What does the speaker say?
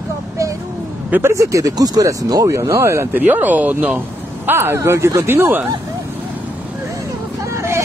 Perú. Me parece que de Cusco era su novio, ¿no? ¿El anterior o no? Ah, con el que continúa.